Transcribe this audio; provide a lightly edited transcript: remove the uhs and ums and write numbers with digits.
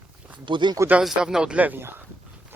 W budynku jest dawna odlewnia.